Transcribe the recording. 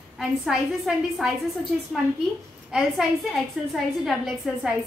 And sizes అండి, sizes వచ్చేసి మనకి L size, XL size, XXL size.